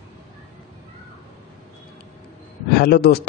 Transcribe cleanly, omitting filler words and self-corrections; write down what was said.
Hello दोस्तों।